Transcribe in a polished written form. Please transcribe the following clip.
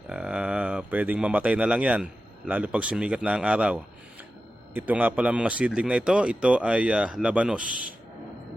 Pwedeng mamatay na lang yan, lalo pag sumikat na ang araw. Ito nga pala mga seedling na ito ay labanos.